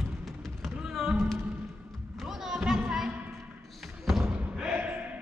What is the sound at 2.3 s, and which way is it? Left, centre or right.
Music, centre.